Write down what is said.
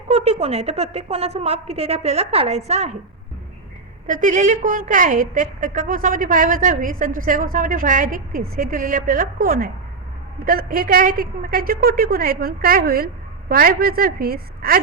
कोटी कोन आहे. तर प्रत्येक कोनाचं माप किती आहे ते आपल्याला काढायचं आहे. तर दिलेले कोन काय आहेत? ते एका कंसामध्ये वाय वजा 20 आणि दुसऱ्या कंसामध्ये वाय अधिक 30 हे दिलेले आपल्याला कोन आहे. तर हे काय आहेत? एकमेकांचे कोटी कोन आहेत. म्हणून काय होईल? वाय वजा 20.